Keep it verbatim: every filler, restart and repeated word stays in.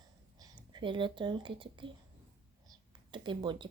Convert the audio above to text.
Фіолетовенький такий. Такий бодік.